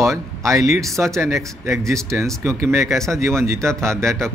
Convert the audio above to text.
I lead such an existence, क्योंकि मैं एक ऐसा जीवन जीता था, that a